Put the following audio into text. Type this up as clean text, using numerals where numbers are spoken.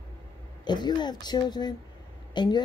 If you have children and you're